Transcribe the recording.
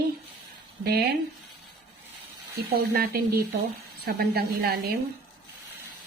Then, i-fold natin dito sa bandang ilalim.